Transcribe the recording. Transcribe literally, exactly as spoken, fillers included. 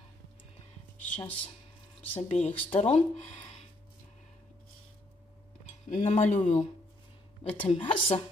Сейчас с обеих сторон намалюю это мясо.